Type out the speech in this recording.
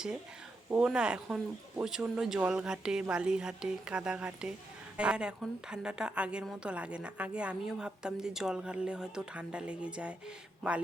ও না এখন প্রচণ্ড জল ঘাটে, বালি ঘাটে, কাদা ঘাটে, আর এখন ঠান্ডাটা আগের মতো লাগে না। আগে আমিও ভাবতাম যে জল ঘাটলে হয়তো ঠান্ডা লেগে যায়, বালি।